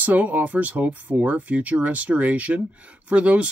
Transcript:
Also offers hope for future restoration for those